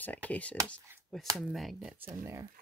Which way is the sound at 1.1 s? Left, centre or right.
Centre.